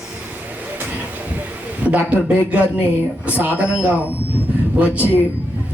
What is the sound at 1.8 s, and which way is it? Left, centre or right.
A man's voice, right.